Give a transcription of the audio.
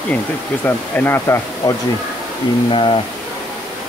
Niente, questa è nata oggi in